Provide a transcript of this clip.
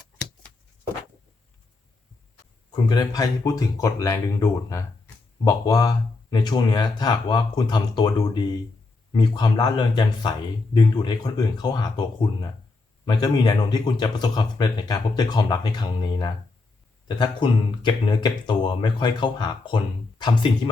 คุณก็ได้ไพ่ที่พูดถึงกฎแรงดึงดูดนะ บอกว่าในช่วงนี้ถ้าหากว่าคุณทำตัวดูดี มีความร่าเริงแจ่มใส ดึงดูดให้คนอื่นเข้าหาตัวคุณนะ มันก็มีแนวโน้มที่คุณจะประสบความสำเร็จในการพบเจอความรักในครั้งนี้นะ แต่ถ้าคุณเก็บเนื้อเก็บตัวไม่ค่อยเข้าหาคนทำสิ่งที่